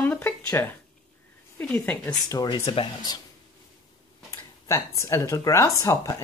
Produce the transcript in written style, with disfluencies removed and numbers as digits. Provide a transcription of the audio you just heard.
On the picture. Who do you think this story's about? That's a little grasshopper,